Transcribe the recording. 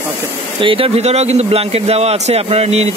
ওকে, তো এটার ভিতরেও কিন্তু ব্ল্যাঙ্কেট দেওয়া আছে, আপনারা নিয়ে নিতে।